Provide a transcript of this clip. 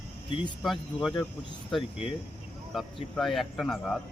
30/5/2025 তারিখে রাত্রি প্রায় 1টা নাগাদ।